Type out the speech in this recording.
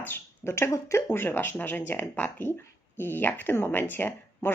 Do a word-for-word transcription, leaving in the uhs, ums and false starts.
Do czego Ty używasz narzędzia empatii i jak w tym momencie możesz